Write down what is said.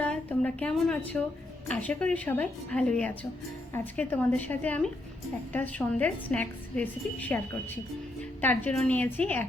তোমরা কেমন আছো? আশা করি সবাই ভালোই আছো। আজকে তোমাদের সাথে আমি একটা সন্ধ্যের snacks recipe share করছি। তার জন্য নিয়েছি 1